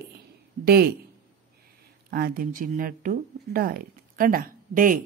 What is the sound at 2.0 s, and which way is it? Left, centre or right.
A woman's voice, right.